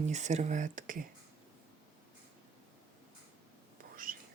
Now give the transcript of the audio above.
Серветки. Боже.